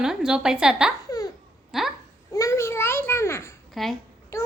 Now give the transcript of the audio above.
म्हणून झोपायचं आता. हां, काय?